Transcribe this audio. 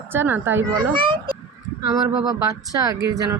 বাচ্চা না, তাই বলো। আমার বাবা বাচ্চা, আগে যেন।